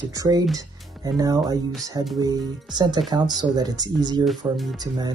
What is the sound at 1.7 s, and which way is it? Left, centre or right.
Speech, centre.